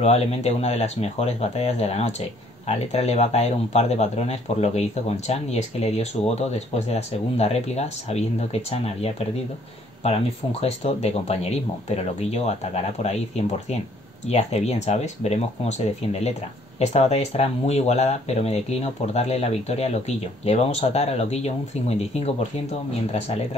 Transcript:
Probablemente una de las mejores batallas de la noche. A Letra le va a caer un par de patrones por lo que hizo con Chan, y es que le dio su voto después de la segunda réplica, sabiendo que Chan había perdido. Para mí fue un gesto de compañerismo, pero Lokillo atacará por ahí 100%. Y hace bien, ¿sabes? Veremos cómo se defiende Letra. Esta batalla estará muy igualada, pero me declino por darle la victoria a Loquillo. Le vamos a dar a Loquillo un 55%, mientras a Letra